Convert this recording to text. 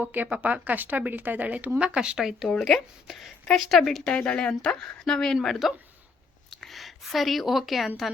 Okay, ಪಾಪ ಕಷ್ಟ ಬೀಳ್ತಾ ಇದ್ದಾಳೆ, ತುಂಬ ಕಷ್ಟ ಇತ್ತು ಅವಳಿಗೆ, ಕಷ್ಟ ಬೀಳ್ತಾ ಇದ್ದಾಳೆ ಅಂತ ನಾವೇನು ಮಾಡ್ದು, ಸರಿ ಓಕೆ ಅಂತ.